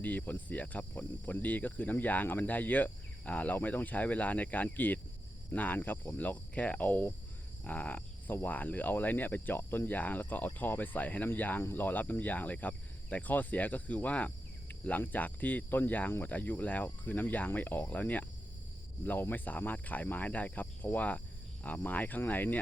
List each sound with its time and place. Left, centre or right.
0.0 s cricket: left